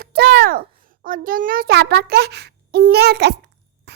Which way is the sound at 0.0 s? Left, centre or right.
Right.